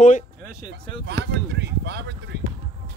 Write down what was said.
Point. And that shit tilted. 5 or 3. 5 or 3.